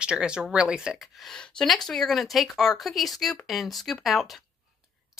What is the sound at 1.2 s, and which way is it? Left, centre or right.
Speech, centre.